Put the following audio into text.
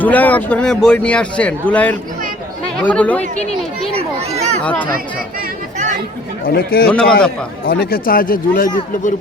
জুলাই অধ্যয়নের বই নিয়ে আসছেন, জুলাইয়ের বইগুলো? বই কিনি নাই, কিনবো। আচ্ছা আচ্ছা, অনেকে ধন্যবাদ আপা। অনেকে চায় যে জুলাই বিপ্লবের।